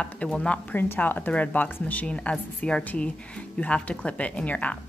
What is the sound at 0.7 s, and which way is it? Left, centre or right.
A woman's voice, left.